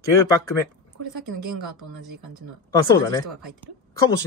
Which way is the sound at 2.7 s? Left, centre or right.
Centre.